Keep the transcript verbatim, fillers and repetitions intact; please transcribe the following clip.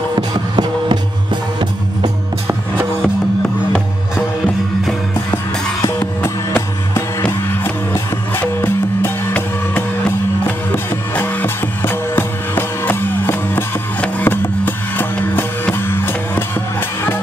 (no speech)